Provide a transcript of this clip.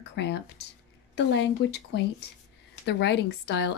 Cramped, the language quaint, the writing style.